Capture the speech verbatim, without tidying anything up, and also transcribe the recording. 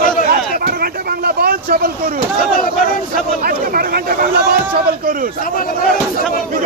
আজকে বারো ঘন্টা বাংলা বন্ধ সফল করুন। সফল করুন, সফল। আজকে বারো ঘন্টা বাংলা বন্ধ সফল করুন। সফল করুন, সফল।